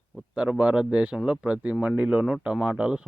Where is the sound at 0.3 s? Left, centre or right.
Centre.